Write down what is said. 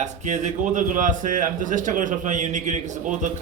আজকে যে কবুতরগুলো আছে, আমি তো চেষ্টা করি সবসময় ইউনিক ইউনিক কিছু কবুতর।